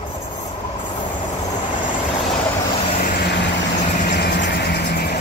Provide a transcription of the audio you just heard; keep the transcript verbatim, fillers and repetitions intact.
(no speech)